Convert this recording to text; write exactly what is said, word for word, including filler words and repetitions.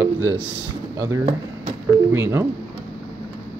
Up this other Arduino.